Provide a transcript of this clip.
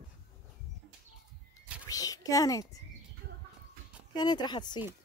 كانت رح تصيب.